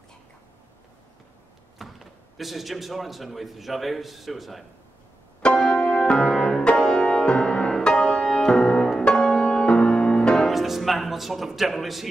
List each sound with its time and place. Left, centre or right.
1.8 s speech: centre
5.5 s music: centre
7.9 s music: centre
10.5 s speech: centre